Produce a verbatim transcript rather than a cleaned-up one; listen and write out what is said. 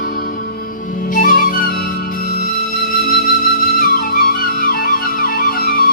(no speech)